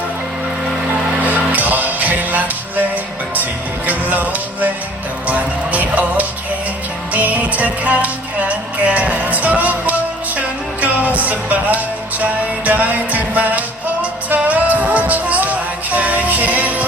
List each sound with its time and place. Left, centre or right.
1.2 s music: right
3.8 s music: right